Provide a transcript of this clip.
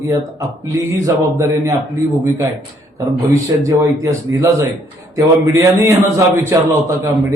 यात आपलीही जबाबदारी आणि आपलीही भूमिका आहे, कारण भविष्यात जेव्हा इतिहास लिहिला जाईल तेव्हा मीडियाने यांना जाब विचारला होता का? मीडिया.